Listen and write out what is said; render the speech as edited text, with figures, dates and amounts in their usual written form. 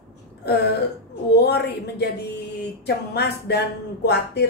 Worry, menjadi cemas dan khawatir.